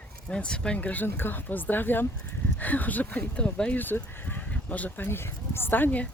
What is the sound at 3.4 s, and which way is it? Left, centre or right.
Speech, centre.